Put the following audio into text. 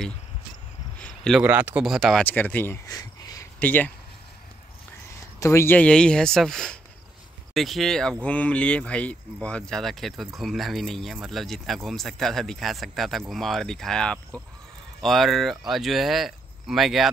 ये लोग रात को बहुत आवाज़ करती हैं, ठीक है। तो भैया यही है सब। देखिए अब घूम लिए भाई, बहुत ज़्यादा खेत वेत घूमना भी नहीं है, मतलब जितना घूम सकता था दिखा सकता था घूमा और दिखाया आपको। और जो है मैं गया।